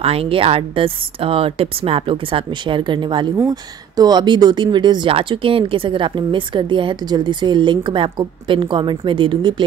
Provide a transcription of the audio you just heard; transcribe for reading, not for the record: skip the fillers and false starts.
आएंगे। 8-10 टिप्स मैं आप लोगों के साथ में शेयर करने वाली हूँ। तो अभी 2-3 वीडियोस जा चुके हैं, इनकेस अगर आपने मिस कर दिया है तो जल्दी से लिंक मैं आपको पिन कमेंट में दे दूँगी।